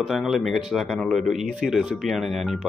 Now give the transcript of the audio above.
പ്രവർത്തനങ്ങളെ മികച്ചതാക്കാനുള്ള ഒരു ഈസി റെസിപ്പിയാണ് ഞാൻ ഈ